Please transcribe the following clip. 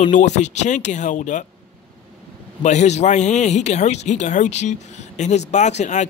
Don't know if his chin can hold up, but his right hand, he can hurt you, and his boxing IQ.